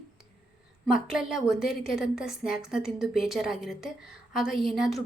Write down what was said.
ಮಕ್ಕಳೆಲ್ಲ ಒಂದೇ ರೀತಿಯಾದಂಥ ಸ್ನ್ಯಾಕ್ಸ್ನ ತಿಂದು ಬೇಜಾರಾಗಿರುತ್ತೆ. ಆಗ ಏನಾದರೂ.